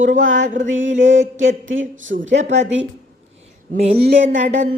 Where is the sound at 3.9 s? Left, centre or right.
Right.